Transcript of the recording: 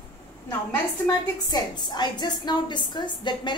Now, meristematic cells, I just now discussed that